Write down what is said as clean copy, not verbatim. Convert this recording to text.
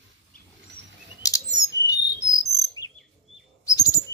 (no speech)